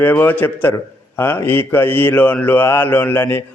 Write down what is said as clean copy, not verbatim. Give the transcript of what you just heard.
ఏవో చెప్తారు, ఈ లోన్లు ఆ లోన్లు అని.